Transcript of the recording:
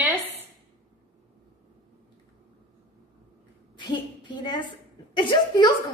Penis. It just feels